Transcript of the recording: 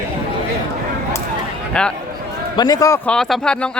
ฮะ วันนี้ก็ขอสัมภาษณ์น้อง